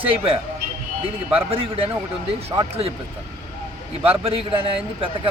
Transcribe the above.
అయిపోయా. దీనికి బర్బరీకుడు అని ఒకటి ఉంది, షార్ట్లో చెప్పేస్తాను. ఈ బర్బరీకుడు అని అయింది పెద్ద కథ.